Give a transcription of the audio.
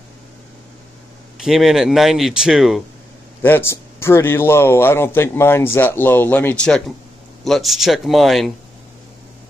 Came in at 92. That's pretty low. I don't think mine's that low. Let me check. Let's check mine.